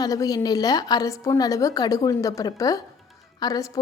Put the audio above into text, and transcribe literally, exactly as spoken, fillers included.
அளவு எண்ணெயில் அரை ஸ்பூன் அளவு கடுகு உளுந்த பருப்பு, அரை ஸ்பூன்.